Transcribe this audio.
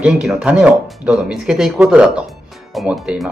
元気の種をどんどん見つけていくことだと思っています。